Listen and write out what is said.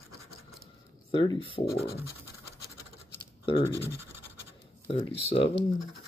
34, 30, 37.